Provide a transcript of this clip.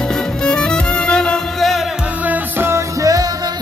Μ' έναν τέρ' μαζέψον και